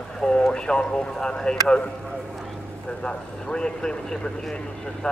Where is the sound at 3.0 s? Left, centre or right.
Centre.